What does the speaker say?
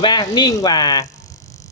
ไหมนิ่งกว่า